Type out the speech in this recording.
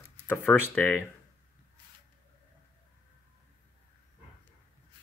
The first day.